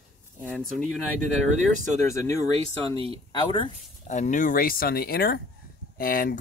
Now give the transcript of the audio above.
And so Neevan and I did that earlier. So there's a new race on the outer, a new race on the inner, and